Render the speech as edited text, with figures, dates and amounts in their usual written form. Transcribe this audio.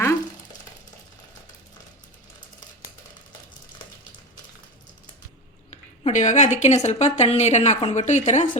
ನೋಡಿ, ಇವಾಗ ಅದಕ್ಕೇ ಸ್ವಲ್ಪ ತಣ್ಣೀರನ್ನು ಹಾಕೊಂಡ್ಬಿಟ್ಟು ಈ ಥರ.